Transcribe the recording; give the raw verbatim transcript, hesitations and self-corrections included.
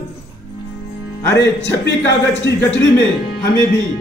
अरे छपी कागज की गठरी में हमें भी।